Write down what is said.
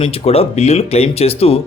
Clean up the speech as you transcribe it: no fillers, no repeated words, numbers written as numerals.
నుంచి కూడా బిల్లులు క్లెయిమ్ చేస్తూ.